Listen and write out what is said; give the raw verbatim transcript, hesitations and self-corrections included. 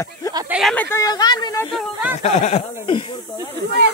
Hasta ya me estoy ahogando y no estoy jugando.